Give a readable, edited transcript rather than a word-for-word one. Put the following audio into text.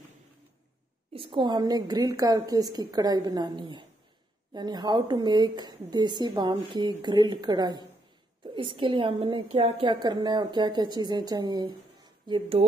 इसको हमने ग्रिल करके इसकी कढ़ाई बनानी है, यानी how to make देसी भाम की ग्रिल्ड कढ़ाई। तो इसके लिए हमने क्या क्या करना है और क्या क्या चीज़ें चाहिए। ये दो।